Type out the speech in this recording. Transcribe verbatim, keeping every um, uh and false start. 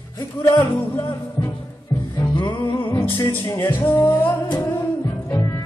Góralu, mm, czy ci nie żal?